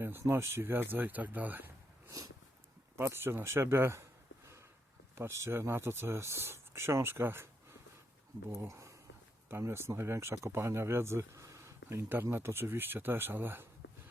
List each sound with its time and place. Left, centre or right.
0.0 s speech: right
3.0 s speech: right
5.1 s speech: right
8.6 s speech: right
9.5 s speech: right